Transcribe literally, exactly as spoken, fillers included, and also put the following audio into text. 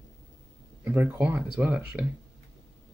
And very quiet as well, actually.